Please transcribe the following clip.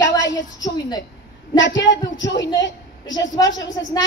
Działa, jest czujny. Na tyle był czujny, że złożył zeznanie.